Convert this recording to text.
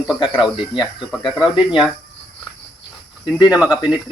Pagka-crowded niya. So pagka-crowded niya, hindi na makapenetrate.